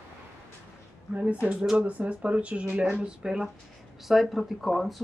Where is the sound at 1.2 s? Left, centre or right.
Right.